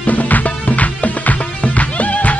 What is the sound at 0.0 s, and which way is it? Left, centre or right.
Music, left.